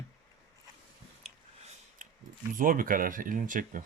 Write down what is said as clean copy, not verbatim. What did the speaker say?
Zor bir karar. Elini çekmiyor.